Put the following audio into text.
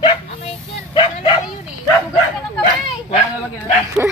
Amay ken, dalawa yun eh. Hugas ka ng kamay. Wala na lagi.